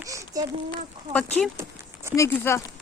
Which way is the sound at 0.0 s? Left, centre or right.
Centre.